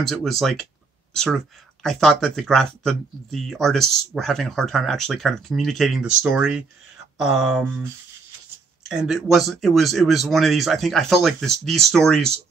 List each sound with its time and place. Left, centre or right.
0.0 s speech: centre